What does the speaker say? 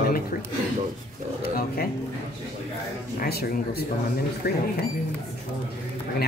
Mimicry. Okay. Alright, so we're gonna go spell my Mimicry, okay? We're gonna